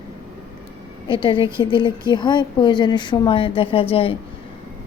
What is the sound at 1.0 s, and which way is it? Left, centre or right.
A woman's voice, centre.